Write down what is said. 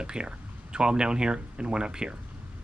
Up here. 12 down here and 1 up here.